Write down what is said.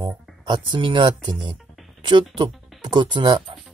厚みがあってね、ちょっと武骨な。